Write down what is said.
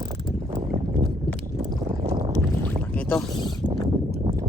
Laki ito.